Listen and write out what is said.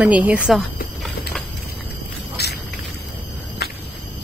Ani hi saw.